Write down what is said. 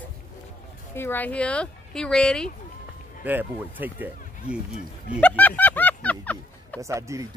He right here. He ready. Bad boy, take that. Yeah. That's how Diddy do.